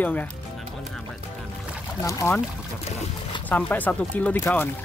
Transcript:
Om ya? 6 on sampai 6 on sampai 1 kilo 3 on.